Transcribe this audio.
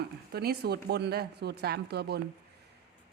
ตัวนี้สูตรบนเด้อสูตรสามตัวบน